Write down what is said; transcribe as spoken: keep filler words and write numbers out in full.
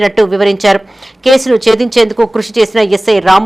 వివరించారు. కేసును ఛేదించేందుకు కృషి చేసిన ఎస్ఐ రామ్.